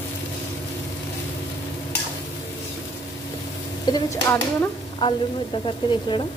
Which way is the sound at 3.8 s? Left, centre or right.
Centre.